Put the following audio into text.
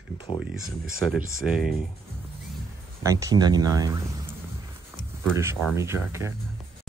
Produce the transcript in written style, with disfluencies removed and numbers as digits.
Employees, and they said it's a 1999 British Army jacket.